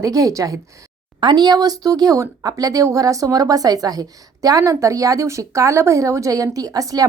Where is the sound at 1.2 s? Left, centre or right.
Right.